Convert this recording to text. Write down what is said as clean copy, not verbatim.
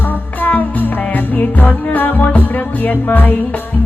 อบใจ แต่พี่จนหน้ามนต์รังเกียจไหม